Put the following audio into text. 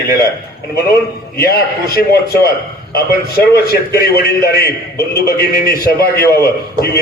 केलेला आहे. आणि म्हणून या कृषी महोत्सवात आपण सर्व शेतकरी वडीलधारी बंधू भगिनींनी सहभागी व्हावं ही.